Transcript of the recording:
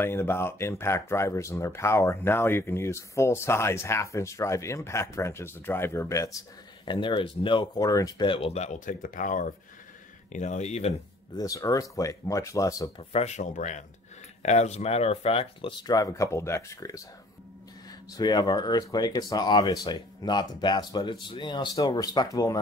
About impact drivers and their power. Now you can use full-size half-inch drive impact wrenches to drive your bits, and there is no quarter-inch bit that will take the power of, you know, even this Earthquake, much less a professional brand. As a matter of fact, let's drive a couple of deck screws. So we have our Earthquake. It's not obviously not the best, but it's, you know, still a respectable amount.